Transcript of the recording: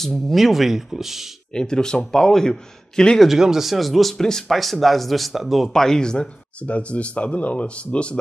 Mil veículos entre o São Paulo e Rio, que liga, digamos assim, as duas principais cidades do país, né? Cidades do estado não, né? As duas cidades.